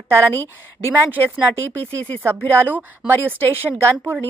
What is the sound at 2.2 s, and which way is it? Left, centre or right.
Speech, right.